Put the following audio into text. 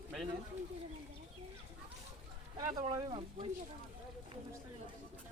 ভাই নেন। এত বড়।